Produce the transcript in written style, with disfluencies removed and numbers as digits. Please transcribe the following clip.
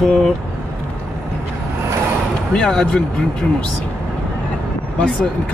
For me, I drink Primus. But in.